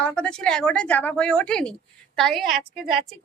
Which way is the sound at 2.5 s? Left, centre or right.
Right.